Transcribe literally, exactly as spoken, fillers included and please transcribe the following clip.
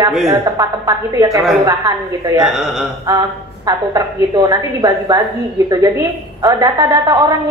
tempat-tempat gitu ya, kayak Keren. Kelurahan gitu ya. Uh, uh, uh. Uh, satu truk gitu, nanti dibagi-bagi gitu. Jadi data-data orang.